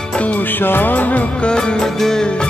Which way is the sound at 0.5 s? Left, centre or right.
Left.